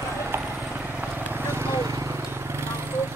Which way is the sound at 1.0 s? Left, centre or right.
Right.